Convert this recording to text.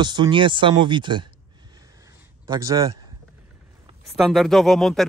Prostu niesamowity. Także standardowo monter.